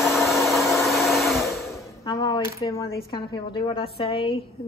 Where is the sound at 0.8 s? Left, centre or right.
Centre.